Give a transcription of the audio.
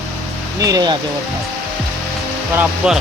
નહીં રહ્યા છે વરસાદ બરાબર.